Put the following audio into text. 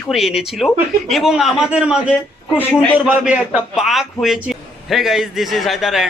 করে এনেছিল এবং আমাদের মাঝে খুব সুন্দরভাবে একটা পাক হয়েছে। Hey guys, this is Haider.